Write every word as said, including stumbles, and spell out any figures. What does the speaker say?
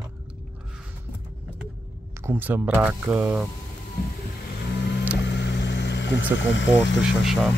Cum se îmbracă, cum se comportă și așa.